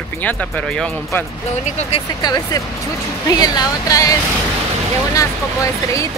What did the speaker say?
Piñata, pero llevan un palo. Lo único que es cabeza de chucho y en la otra es de unas como estrellitas.